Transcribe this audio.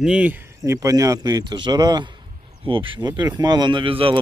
Дни непонятные, это жара. В общем, во-первых, мало навязала.